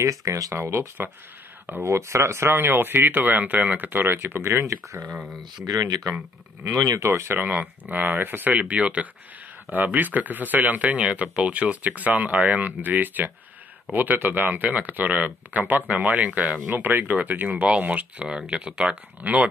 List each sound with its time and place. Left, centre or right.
0.0 s speech: right
0.6 s speech: right
1.9 s speech: right
4.6 s speech: right
5.0 s speech: right
7.0 s speech: right
7.3 s speech: right
8.5 s speech: right
16.6 s speech: right
18.2 s speech: centre
19.2 s speech: right